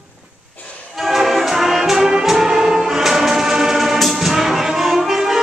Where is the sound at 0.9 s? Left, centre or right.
Centre.